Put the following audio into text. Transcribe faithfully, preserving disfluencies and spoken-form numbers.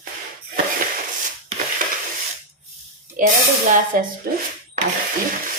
ಎರಡು ಗ್ಲಾಸಷ್ಟು ಅಕ್ಕಿ.